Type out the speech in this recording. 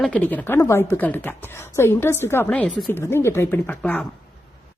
கிடைக்கிறதுக்கான வாய்ப்புகள் இருக்கு. ஸோ இன்ட்ரெஸ்ட் இருக்கு அப்படின்னா எஸ்எஸ்சிக்கு வந்து இங்கே ட்ரை பண்ணி பார்க்கலாம்.